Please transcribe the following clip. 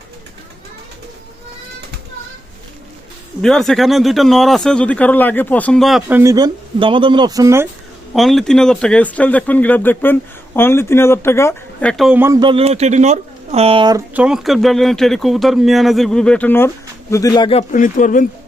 Viewers, এখানে দুইটা নর আছে, যদি কারো লাগে পছন্দ হয় আপনারা নেবেন, দামাদামির অপশন নাই। অনলি 3000 টাকা। স্টাইল দেখবেন, গ্রাফ দেখবেন, অনলি 3000 টাকা। একটা ওমান ব্লাড লাইনের টেডি নর আর চমৎকার ব্লাড লাইনের টেডি কবুতর, মিয়ানাজের গ্রুপের একটা নর, যদি লাগে আপনি নিতে পারবেন।